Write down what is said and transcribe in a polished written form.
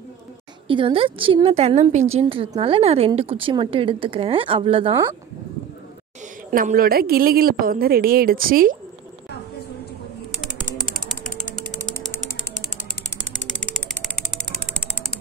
இது வந்து சின்ன தென்னம்பிஞ்சுன்றதுனால நான் 2 குச்சி மட்டும் எடுத்துக்கிறேன், அவ்வளோதான். நம்மளோட கிளுகிளுப்பு வந்து ரெடி ஆயிடுச்சு.